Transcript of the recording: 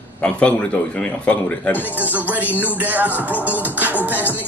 I'm fucking with it though, you feel me? I'm fucking with it heavy. Niggas already knew that. Broke moved a couple packs, niggas.